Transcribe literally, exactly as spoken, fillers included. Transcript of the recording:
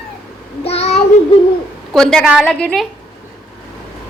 गावाला गेली. कोणत्या गावाला गेली?